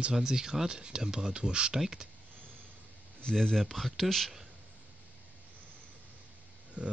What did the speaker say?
20 Grad, Temperatur steigt. Sehr, sehr praktisch.